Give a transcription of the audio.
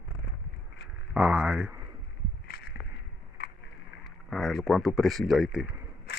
Ai. Ai, luku wantu presi dya ete.